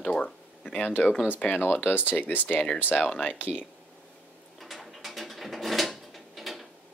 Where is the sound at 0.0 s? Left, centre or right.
Centre.